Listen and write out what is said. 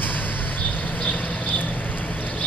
(no speech)